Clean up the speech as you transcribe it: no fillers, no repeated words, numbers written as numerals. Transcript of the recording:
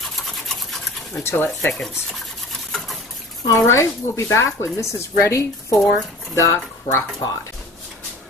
until it thickens. All right, we'll be back when this is ready for the crock pot.